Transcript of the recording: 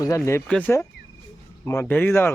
যা লেপ গেছে, মা বেরিয়ে যাওয়ার।